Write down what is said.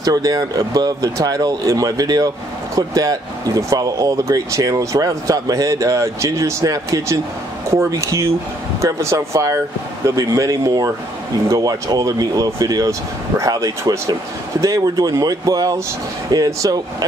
Throw down above the title in my video. Click that. You can follow all the great channels. Right off the top of my head, Ginger Snap Kitchen, Corby Q, Krampus on Fire. There'll be many more. You can go watch all their meatloaf videos or how they twist them. Today we're doing moink balls, and so I